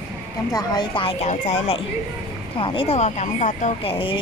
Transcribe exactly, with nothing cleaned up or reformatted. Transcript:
咁就可以帶狗仔嚟，同埋呢度個感覺都幾。